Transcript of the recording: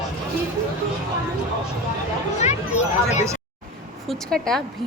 ফুচকাটা।